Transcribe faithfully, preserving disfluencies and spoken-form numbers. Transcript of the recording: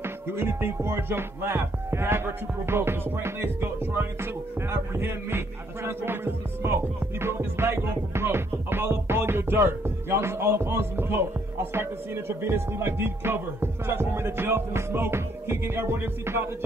Do anything for a joke, laugh, gag or to provoke. The straight lace goat trying to apprehend me. I transform into some smoke. He broke his leg going for broke. I'm all up on your dirt. Y'all just all up on some coke. I strike the scene intravenously like deep cover. Transform into gel from smoke. Kicking everyone M C pathogen.